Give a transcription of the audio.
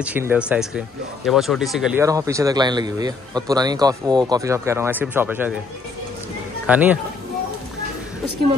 छीन ले उससे आइसक्रीम। ये बहुत छोटी सी गली है और वहाँ पीछे तक लाइन लगी हुई है। बहुत पुरानी कॉफ़ी शॉप कह रहा हूँ, ice cream shop है शायद ये। खानी है? उसकी।